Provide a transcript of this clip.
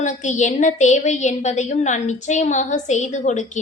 உனக்கு என்ன தேவை என்பதையும் நான் நிச்சயமாக செய்து கொடுக்கின்றேன்.